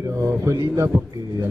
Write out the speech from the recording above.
Pero fue linda porque